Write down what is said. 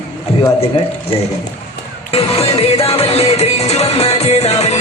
അഭിവാദ്യങ്ങൾ. ജയ് ഹിന്ദ്. നേതാവല്ലേ, ജയിച്ചു വന്ന ജേതാവല്ലേ.